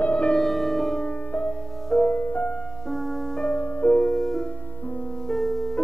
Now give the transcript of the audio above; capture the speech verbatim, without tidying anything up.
(no speech)